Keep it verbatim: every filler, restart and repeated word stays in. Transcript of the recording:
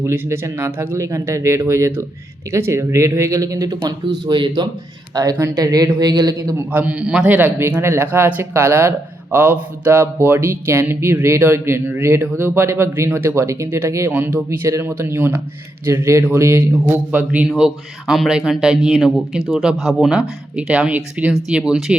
Bullish nature না থাকলে এখানটায় রেড হয়ে যেত, ঠিক আছে? রেড হয়ে গেলে কিন্তু একটু কনফিউজ হয়ে যেত। আর এখানটায় রেড হয়ে গেলে কিন্তু মাথায় রাখবে, এখানে লেখা আছে colour of the body can be red or green. Red হতেও পারে বা গ্রিন হতে পারে, কিন্তু এটাকে অন্ধ বিচারের মতো নিও না যে রেড হলে হোক বা গ্রিন হোক আমরা এখানটায় নিয়ে নেবো, কিন্তু ওটা ভাবো না। এটা আমি এক্সপিরিয়েন্স দিয়ে বলছি।